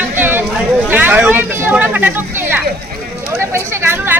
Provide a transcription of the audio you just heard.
त्यामुळे मी एवढा खटाटोप केला, एवढे पैसे घालून.